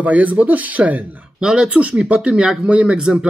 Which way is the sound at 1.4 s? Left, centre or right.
Centre.